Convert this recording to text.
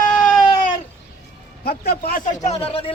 फक्त 65,000ला.